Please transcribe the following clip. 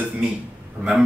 Of me, remember?